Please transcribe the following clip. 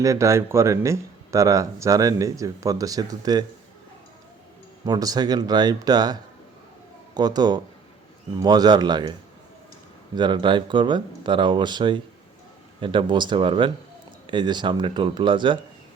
Drive করেননি তারা জানেননি যে পদ্মা সেতুতে মোটরসাইকেল ড্রাইভটা কত মজার লাগে। যারা ড্রাইভ করবেন তারা অবশ্যই এটা বুঝতে পারবেন। এই যে সামনে টোল প্লাজা।